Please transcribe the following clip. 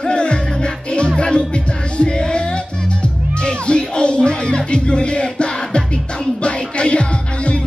Ang aking kalupitan. Shit! AGOY, laking Glorietta. Dati tambay, kaya ngayon.